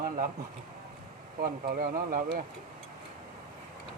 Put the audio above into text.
อนหลับ ป้อนเขาแล้วนอนหลับเลย